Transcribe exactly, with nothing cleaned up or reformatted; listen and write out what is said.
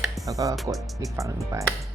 แล้วก็กดอีกฝั่งหนึ่งไป